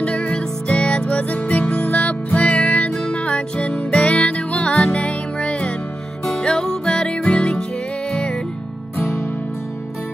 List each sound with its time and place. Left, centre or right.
0.0 s music: left
6.2 s music: centre
9.0 s music: left